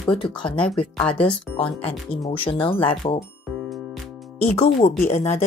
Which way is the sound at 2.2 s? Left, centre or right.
Left.